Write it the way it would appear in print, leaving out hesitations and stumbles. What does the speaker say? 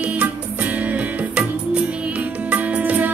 (no speech)